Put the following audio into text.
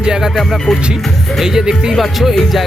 জায়গাতে আমরা করছি। এই যে দেখতেই পাচ্ছ এই জায়গা।